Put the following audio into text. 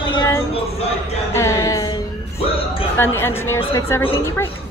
The end, and then the engineers fix everything you break.